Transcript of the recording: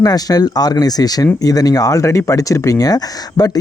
International organisation, இதை நீங்கள் already படிச்சிருப்பீங்க. பட்